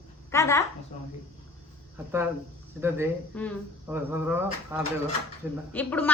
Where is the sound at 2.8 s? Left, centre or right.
Centre.